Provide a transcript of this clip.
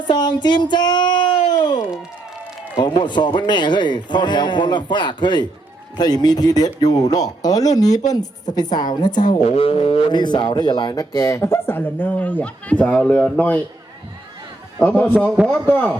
สองจิมเจ้า โอ้ หมวดสองมันแน่เฮ้ย เข้าแถวคนละฟากเฮ้ย ถ้ามีทีเด็ดอยู่เนาะ เออ รุ่นนี้เปิ้นเป๋นสาวนะเจ้า โอ้ นี่สาวถ้าอย่าหลายนะแก สาวเหลือน้อยอะ สาวเหลือน้อย เอา หมวดสองพร้อมก่อ